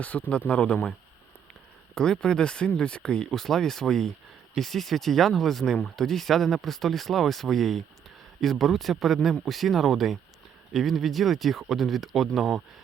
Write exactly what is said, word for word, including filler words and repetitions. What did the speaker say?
Суд над народами. Коли прийде Син людський у славі своїй, і всі святі янголи з ним, тоді сяде на престолі слави своєї, і зберуться перед ним усі народи, і він відділить їх один від одного.